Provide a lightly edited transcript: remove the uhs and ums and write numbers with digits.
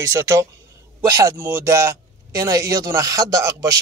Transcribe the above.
Haysato waxaad moodaa inay iyaduna hadda aqbashay.